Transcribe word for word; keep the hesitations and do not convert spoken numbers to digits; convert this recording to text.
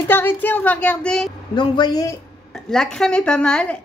C'est arrêté, on va regarder. Donc, vous voyez, la crème est pas mal.